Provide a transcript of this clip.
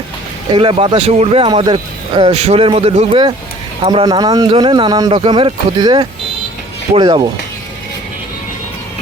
এগুলো বাতাসে উঠবে, আমাদের শরীরের মধ্যে ঢুকবে, আমরা নানান জনে নানান রকমের ক্ষতিতে পড়ে যাব।